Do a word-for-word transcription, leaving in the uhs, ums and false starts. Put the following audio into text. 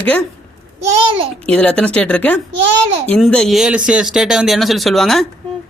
இருக்கு? ஏழு. இதில் எத்தனை ஸ்டேட் இருக்கு? ஏழு. இந்த ஏழு ஸ்டேட்டை வந்து என்ன சொல்லி சொல்லுவாங்க?